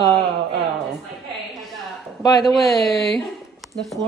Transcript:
Oh. Just like, hey, heads up. By the way, the floor.